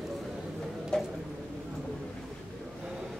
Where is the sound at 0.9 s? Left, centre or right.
Centre.